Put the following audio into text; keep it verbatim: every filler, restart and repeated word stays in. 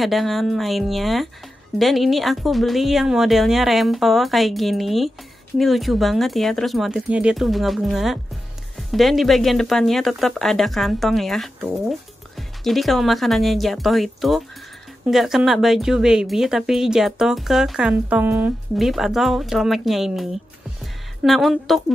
Cadangan lainnya. Dan ini aku beli yang modelnya rempel kayak gini. Ini lucu banget ya, terus motifnya dia tuh bunga-bunga. Dan di bagian depannya tetap ada kantong ya tuh. Jadi kalau makanannya jatuh itu nggak kena baju baby, tapi jatuh ke kantong bib atau celemeknya ini. Nah, untuk